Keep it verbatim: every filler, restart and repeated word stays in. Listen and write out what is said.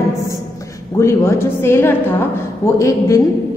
Gulliver जो seller था वो एक दिन।